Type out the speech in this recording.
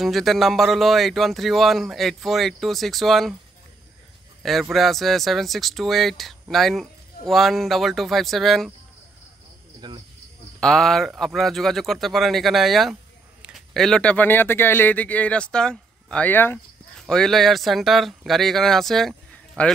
প্রসেনজিতের number হলো 8131848261। এরপরে আছে 7628912257। আর আপনারা যোগাযোগ করতে পারেন এখানে আইয়া। এই হলো টেপানিয়া থেকে আইলে এইদিকে এই রাস্তা আইয়া, ওই হলো এয়ার সেন্টার, গাড়ি এখানে আছে। আর।